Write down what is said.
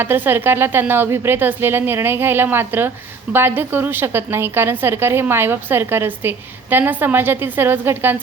मात्र सरकारला त्यांना अभिप्रेत असलेला निर्णय घ्यायला मात्र बाध्य करू शकत नाही, कारण सरकार हे मायबाप सरकार असते. त्यांना समाजातील सर्वच घटकांचा.